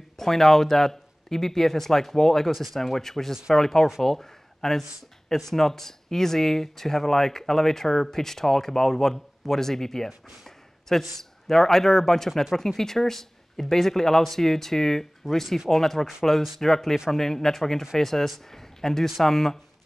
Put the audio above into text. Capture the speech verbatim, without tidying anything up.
Point out that E B P F is like whole ecosystem, which, which is fairly powerful, and it's, it's not easy to have a like elevator pitch talk about what, what is E B P F. So it's there are either a bunch of networking features. It basically allows you to receive all network flows directly from the network interfaces and do some